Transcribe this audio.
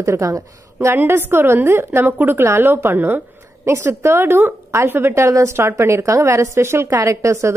கொடுத்துருக்காங்க. இங்க under score வந்து நம்ம கொடுக்கலாம், அலோவ் பண்ணும். நெக்ஸ்ட் தேர்டும் ஆல்பபெட்டால தான் ஸ்டார்ட் பண்ணிருக்காங்க, வேற ஸ்பெஷல் கேரக்டர்ஸ்.